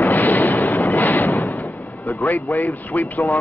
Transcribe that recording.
The great wave sweeps along.